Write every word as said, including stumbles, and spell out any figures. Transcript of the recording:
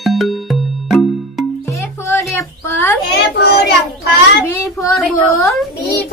A for apple. A for apple. B for ball. B.